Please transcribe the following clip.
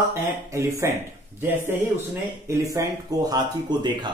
An elephant, जैसे ही उसने elephant को, हाथी को देखा।